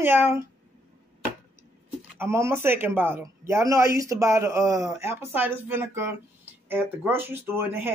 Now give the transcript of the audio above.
Y'all, I'm on my second bottle. Y'all know I used to buy the apple cider vinegar at the grocery store, and they had